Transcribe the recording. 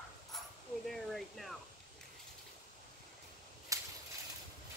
We're there right now.